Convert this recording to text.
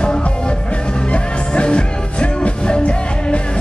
My old friend has to drift to a dead end.